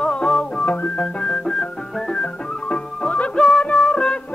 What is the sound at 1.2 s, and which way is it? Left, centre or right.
Music, centre.